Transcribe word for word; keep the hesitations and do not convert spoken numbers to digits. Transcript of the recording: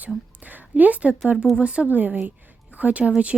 Ліс тепер був особливий, хоча вечір.